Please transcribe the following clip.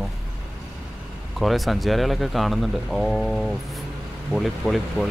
കുറേ സഞ്ചാരികളൊക്കെ കാണുന്നുണ്ട്. ഓ പൊളി പൊളി പൊളി.